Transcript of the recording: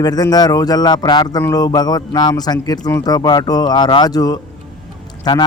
ఈ విధంగా రోజల్లా ప్రార్థనలు, భగవద్నామ సంకీర్తనలతో పాటు ఆ రాజు తన